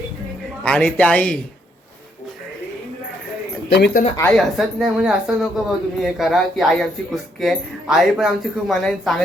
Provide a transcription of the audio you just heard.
आणि त्या आई. तर मित्रांनो, आई हसत नाही म्हणजे असं नको भाऊ तुम्ही हे करा की आई आमची कुसकी आहे. आई पण आमची खूप मनाने चांगली.